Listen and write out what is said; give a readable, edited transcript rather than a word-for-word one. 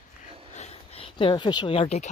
They're officially our gig.